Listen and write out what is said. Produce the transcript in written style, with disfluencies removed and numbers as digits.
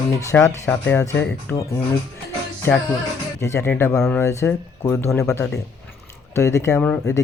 Unique স্বাদ, সাথে আছে একটু ইউনিক চাটনি, যে চাটনিটা বানানো হয়েছে ধনে পাতা দিয়ে। তো এদিকে।